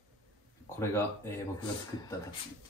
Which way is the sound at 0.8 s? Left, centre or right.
Centre.